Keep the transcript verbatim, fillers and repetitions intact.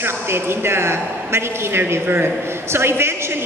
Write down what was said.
Constructed in the Marikina River. So eventually,